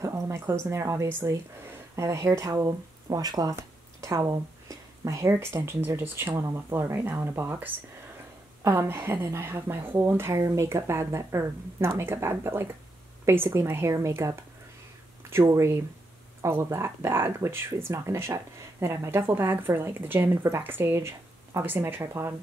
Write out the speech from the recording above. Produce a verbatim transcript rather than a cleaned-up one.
Put all my clothes in there, obviously. I have a hair towel, washcloth, towel. My hair extensions are just chilling on the floor right now in a box. Um, and then I have my whole entire makeup bag that, or not makeup bag, but like basically my hair, makeup, jewelry, all of that bag, which is not gonna shut. And then I have my duffel bag for like the gym and for backstage. Obviously my tripod.